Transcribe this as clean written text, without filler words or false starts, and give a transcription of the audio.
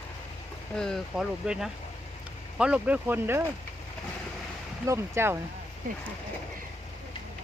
เออ ขอหลบด้วยนะ ขอหลบด้วยคนเด้อ ล่มเจ้านะ